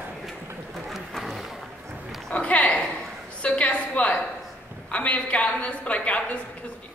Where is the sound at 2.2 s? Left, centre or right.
Left.